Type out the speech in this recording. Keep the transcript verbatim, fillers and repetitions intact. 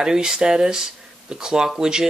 Battery status, the clock widget.